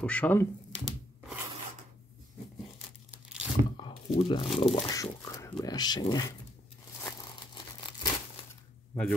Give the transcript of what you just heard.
A hullámlovasok versenye. Nagyon.